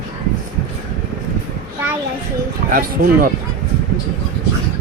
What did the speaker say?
আর সুন্নত।